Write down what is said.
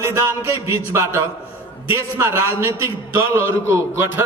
बलिदानकै बीचबाट देशमा राजनैतिक दलहरूको गठन।